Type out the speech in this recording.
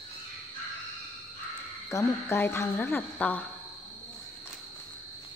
Có một cây thân rất là to.